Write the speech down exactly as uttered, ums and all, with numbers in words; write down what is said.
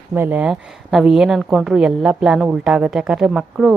ಮೇಲೆ ನಾವು ಏನು ಅಂದ್ಕೊಂಡ್ರು ಎಲ್ಲ ಪ್ಲ್ಯಾನು ಉಲ್ಟಾಗುತ್ತೆ. ಯಾಕಂದರೆ ಮಕ್ಕಳು.